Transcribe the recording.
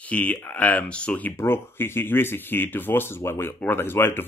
He basically divorced his wife, well, rather his wife.